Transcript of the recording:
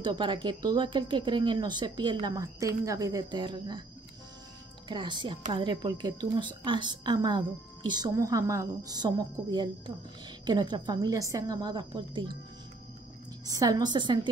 Para que todo aquel que cree en Él no se pierda, mas tenga vida eterna. Gracias, Padre, porque tú nos has amado y somos amados, somos cubiertos. Que nuestras familias sean amadas por ti. Salmo 60.